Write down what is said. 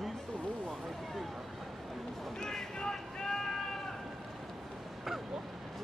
とローは入って。